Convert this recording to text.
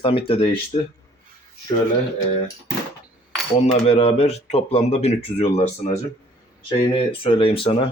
Estaminet de değişti. Şöyle onunla beraber toplamda 1300 yollarsın hacım. Şeyini söyleyeyim sana.